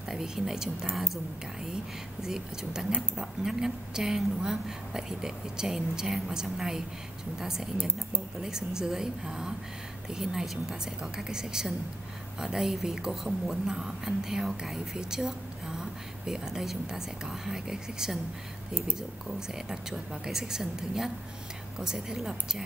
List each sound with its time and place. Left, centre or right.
0.1 s a woman's voice: centre
2.2 s a woman's voice: centre